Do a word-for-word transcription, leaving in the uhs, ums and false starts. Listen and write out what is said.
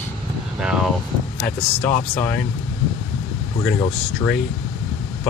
Now, at the stop sign, we're gonna go straight.